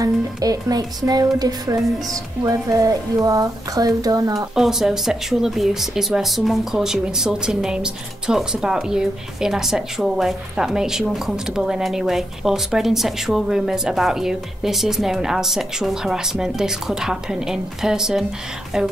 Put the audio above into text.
And it makes no difference whether you are clothed or not. Also, sexual abuse is where someone calls you insulting names, talks about you in a sexual way that makes you uncomfortable in any way, or spreading sexual rumours about you. This is known as sexual harassment. This could happen in person, over